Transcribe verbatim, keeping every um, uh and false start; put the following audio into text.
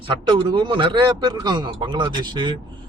சட்ட விரோதமாக நிறைய பேர் இருக்காங்க. பங்களாதேஷ்.